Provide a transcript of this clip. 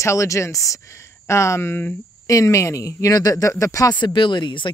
intelligence in Manny, you know, the possibilities.